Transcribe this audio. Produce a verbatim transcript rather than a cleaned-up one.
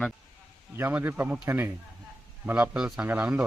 यामध्ये प्रामुख्याने मला आपल्याला सांगायला आनंद.